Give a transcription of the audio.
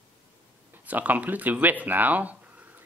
It's completely wet now.